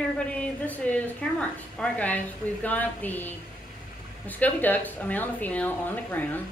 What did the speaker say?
Everybody, this is Karen Marks. Alright guys, we've got the Muscovy ducks, a male and a female, on the ground.